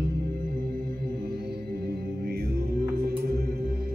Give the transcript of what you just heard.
You're